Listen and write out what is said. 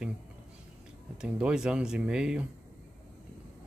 Tem 2 anos e meio.